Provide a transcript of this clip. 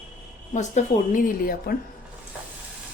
मस्त फोडणी दिली आपण.